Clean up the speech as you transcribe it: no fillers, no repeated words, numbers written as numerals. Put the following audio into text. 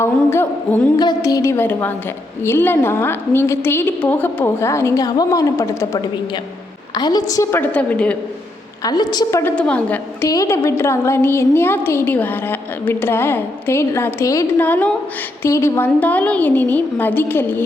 அவங்க உங்களை தேடி வருவாங்க. இல்லைன்னா நீங்கள் தேடி போக போக நீங்கள் அவமானப்படுத்தப்படுவீங்க, அலட்சியப்படுத்துவாங்க. தேட விடுறாங்களா, நீ என்னையா தேடி வர விடுற, நான் தேடினாலும் தேடி வந்தாலும் என்னை நீ மதிக்கலையே.